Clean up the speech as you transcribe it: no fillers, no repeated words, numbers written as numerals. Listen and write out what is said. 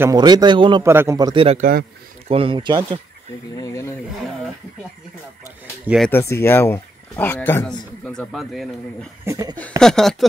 Chamorrita, dijo uno, para compartir acá con los muchachos. Ya está sillado. Ah, con zapato ya no.